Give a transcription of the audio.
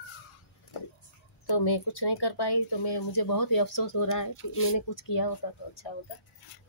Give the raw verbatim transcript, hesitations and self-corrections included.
तो मैं कुछ नहीं कर पाई, तो मैं मुझे बहुत ही अफसोस हो रहा है कि मैंने कुछ किया होता तो अच्छा होता।